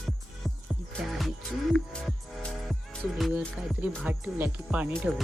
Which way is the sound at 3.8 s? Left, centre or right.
Centre.